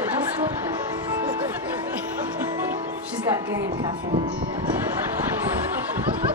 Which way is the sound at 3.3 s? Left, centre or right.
Centre.